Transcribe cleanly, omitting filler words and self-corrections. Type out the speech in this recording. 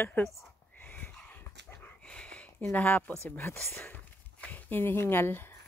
Hinahapo si Brutus. Hinihingal.